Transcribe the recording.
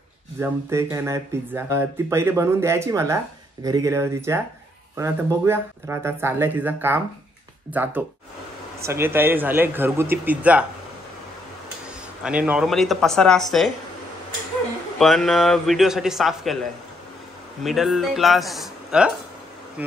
जमते काय नाही पिझ्झा. ती पहिले बनवून द्यायची मला घरी गेल्यावर तिच्या, पण आता बघूया. तर आता चाललंय तिचा काम, जातो. सगळी तयारी झाले, घरगुती पिझ्झा. आणि नॉर्मली तर पसारा असतंय, पण व्हिडिओसाठी साफ केलाय. Middle class.